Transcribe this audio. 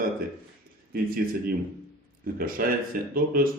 Вінці садів прикрашається, добре.